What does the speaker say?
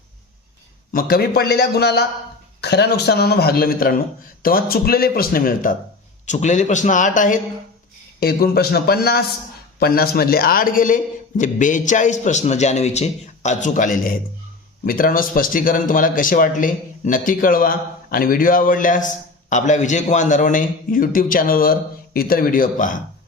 मग कमी पडलेल्या गुणाला खऱ्या नुकसानानं भागलं मित्रांनो, तेव्हा चुकलेले प्रश्न मिळतात. चुकलेले प्रश्न 8 आहेत. एकूण प्रश्न 50, 50मधले 8 गेले म्हणजे 42 प्रश्न जान्हवीचे अचूक आलेले आहेत. मित्रांनो, स्पष्टीकरण तुम्हाला कसे वाटले नक्की कळवा आणि व्हिडिओ आवडल्यास आपल्या विजयकुमार नरवणे यूट्यूब चॅनलवर इतर व्हिडिओ पहा.